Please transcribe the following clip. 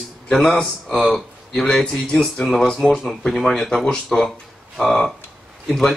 Для нас является единственно возможным понимание того, что инвалид.